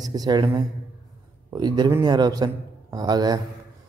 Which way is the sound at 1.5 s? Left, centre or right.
Centre.